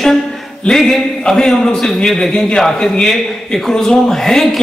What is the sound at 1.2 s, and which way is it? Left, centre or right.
A man's voice, centre.